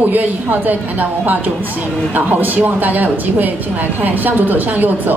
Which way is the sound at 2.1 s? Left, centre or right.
Right.